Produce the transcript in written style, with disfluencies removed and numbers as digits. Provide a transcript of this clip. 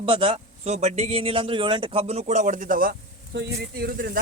ಕಬ್ಬದ. So ಬಡ್ಡಿಗೆ ಏನಿಲ್ಲ ಅಂದ್ರೆ ಏಳೆಂಟು ಕಬ್ಬನು ಕೂಡ ಹೊಡೆದಿದ್ದಾವ. ಸೊ ಈ ರೀತಿ ಇರೋದ್ರಿಂದ.